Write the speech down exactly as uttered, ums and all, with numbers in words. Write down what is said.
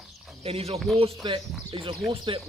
And he's a horse that he's a horse that.